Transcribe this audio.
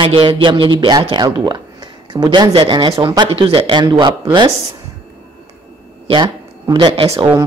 Dia menjadi BaCl2. Kemudian ZnSO4 itu Zn2+ ya. Kemudian SO4.